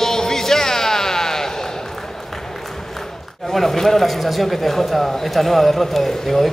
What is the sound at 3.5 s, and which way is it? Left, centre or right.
A man's voice, centre.